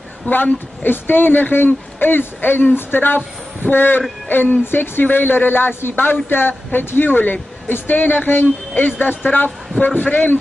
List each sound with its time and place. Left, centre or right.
0.3 s a woman's voice: left